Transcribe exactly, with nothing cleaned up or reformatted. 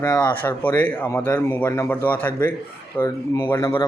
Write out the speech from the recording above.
আপনারা আসার পরে আমাদের মোবাইল নাম্বার দেওয়া থাকবে, তো মোবাইল নাম্বার।